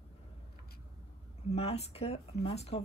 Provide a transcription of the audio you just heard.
Mask of.